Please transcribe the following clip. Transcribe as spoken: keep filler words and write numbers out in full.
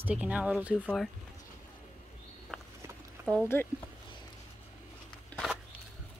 Sticking out a little too far. Fold it.